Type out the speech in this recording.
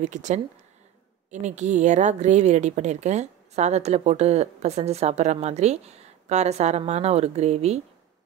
Kitchen. இன்றைக்கி எறா gravy ready பண்ணியிருக்கேன். சாதத்தில் போட்டு பசஞ்சு சாப்பிட்ற மாதிரி காரசாரமான ஒரு கிரேவி.